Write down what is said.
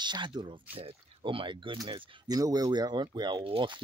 Shadow of death. Oh my goodness. You know where we are on? We are walking.